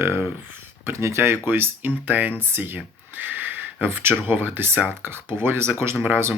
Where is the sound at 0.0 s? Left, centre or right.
Right.